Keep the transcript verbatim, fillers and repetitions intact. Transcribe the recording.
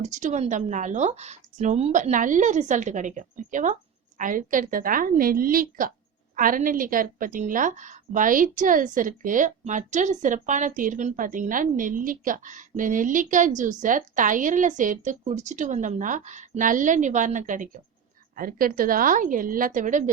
குடிச்சிட்டு வந்தோம்னாலும் ரொம்ப நல்ல ரிசல்ட் கிடைக்கும். ஓகேவா? அதுக்கடுத்ததாக நெல்லிக்காய், அரை நெல்லிக்காய் இருக்குது பார்த்தீங்களா? வயிற்று அல்சருக்கு மற்றொரு சிறப்பான தீர்வுன்னு பார்த்தீங்கன்னா நெல்லிக்காய். இந்த நெல்லிக்காய் ஜூஸை தயிரில் சேர்த்து குடிச்சிட்டு வந்தோம்னா நல்ல நிவாரணம் கிடைக்கும். அதுக்கடுத்ததாக எல்லாத்த விட.